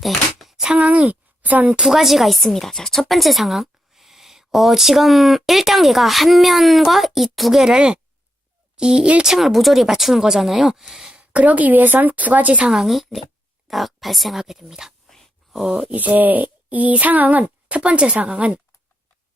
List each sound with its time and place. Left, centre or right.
0.3 s a sound: centre
0.8 s a woman's voice: right
1.8 s speech: centre
3.1 s a woman's voice: centre
7.5 s speech: centre
9.2 s speech: centre
11.1 s speech: right
12.7 s speech: centre
15.9 s speech: right